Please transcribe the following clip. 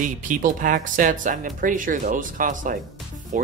The People Pack sets, I'm pretty sure those cost like